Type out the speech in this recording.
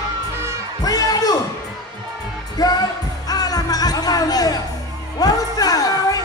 What you do? Girl, all of my I'm here. What was that?